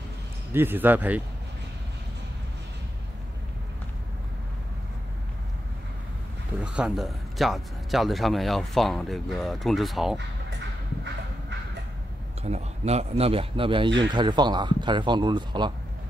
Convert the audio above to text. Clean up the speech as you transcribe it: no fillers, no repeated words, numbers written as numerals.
立体栽培，都是焊的架子，架子上面要放这个种植槽。看到那边已经开始放了啊，开始放种植槽了。